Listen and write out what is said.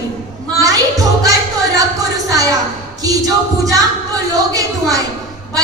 मारी ठोकर तो रब को रुसाया, की जो पूजा तो लोगे दुआएं।